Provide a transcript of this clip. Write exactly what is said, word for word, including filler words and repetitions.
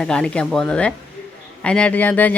കാണിക്കാൻ പോകുന്നത്. അതിനായിട്ട് ഞാൻ.